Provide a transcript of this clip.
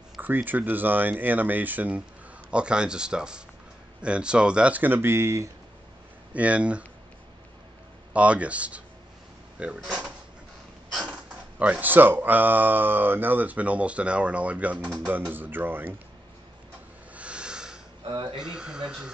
Creature design, animation, all kinds of stuff. And so that's going to be in August. There we go. All right, so now that it's been almost an hour and all I've gotten done is the drawing. Any conventions?